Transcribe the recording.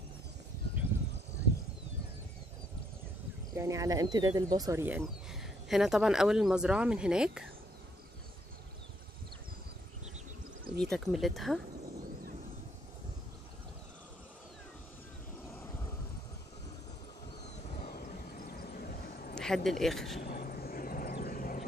يعني على امتداد البصر يعني. هنا طبعا أول المزرعة من هناك، ودي تكملتها. لحد الآخر.